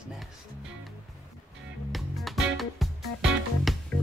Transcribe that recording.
Nest.